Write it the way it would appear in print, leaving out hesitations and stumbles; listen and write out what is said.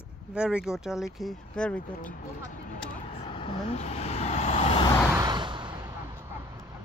Very good, Aliki. Very good. Moment.